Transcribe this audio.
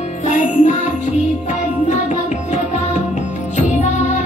Padmakshi पद्मवक्त्रका Shiva.